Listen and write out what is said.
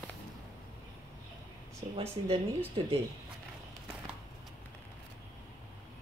So what's in the news today?